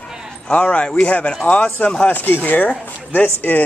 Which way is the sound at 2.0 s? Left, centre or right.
Left.